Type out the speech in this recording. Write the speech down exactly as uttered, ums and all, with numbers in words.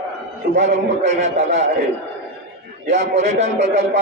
शुभारंभ करण्यात आला आहे. या पर्यटन प्रकल्पा.